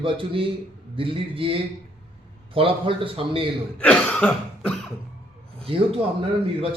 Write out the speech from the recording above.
নির্বাচনী দিল্লির যে ফলাফলটা সামনে এলো, যেহেতু আপনারা নির্বাচন।